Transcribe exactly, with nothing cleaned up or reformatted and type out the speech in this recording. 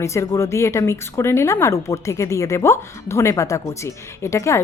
মরিচের গুঁড়ো দিয়ে এটা মিক্স করে নিলাম, আর উপর থেকে দিয়ে দেবো ধনে পাতা কুচি। এটাকে।